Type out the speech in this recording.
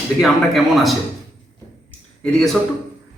দেখি আমটা কেমন আছে। এদিকে এসো একটু।